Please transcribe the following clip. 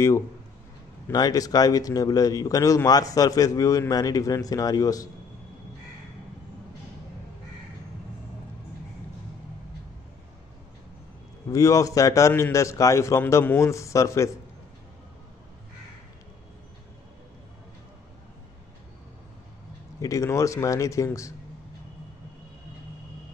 View. Night sky with nebula. You can use Mars surface view in many different scenarios. View of Saturn in the sky from the moon's surface. It ignores many things.